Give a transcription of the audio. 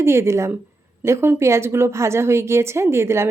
দিয়ে দিলাম। দেখুন পেঁয়াজগুলো ভাজা হয়ে গিয়েছে। দিয়ে দিলাম।